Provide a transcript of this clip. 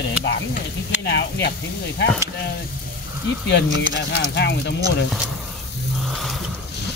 Để bán thì cây nào cũng đẹp, thì người khác người ta ít tiền người ta làm sao người ta mua được.